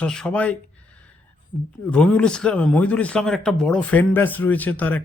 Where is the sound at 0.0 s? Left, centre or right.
Centre.